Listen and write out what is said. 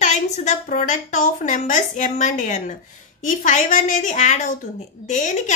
Times the product of numbers m and n. ఈ 5 అనేది add అవుతుంది. దేనికి?